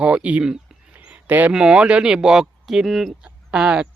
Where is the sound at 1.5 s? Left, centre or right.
Centre.